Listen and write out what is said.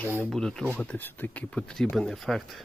Не буду трогати, все-таки потрібен ефект.